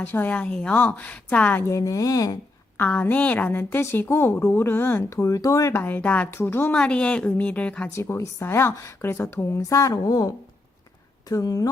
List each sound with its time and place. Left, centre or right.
0.0 s a woman's voice: left
1.6 s speech: left
2.7 s a woman's voice: left
5.0 s speech: left
5.7 s a woman's voice: left
6.3 s a woman's voice: left
6.7 s a woman's voice: centre
7.9 s a woman's voice: left